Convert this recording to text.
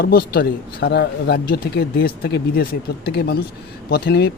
সর্বস্তরে সারা রাজ্য থেকে, দেশ থেকে, বিদেশে প্রত্যেকে মানুষ পথে নেমে।